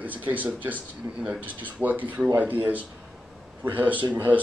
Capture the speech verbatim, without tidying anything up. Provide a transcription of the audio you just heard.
It's a case of just, you know, just, just working through ideas, rehearsing, rehearsing.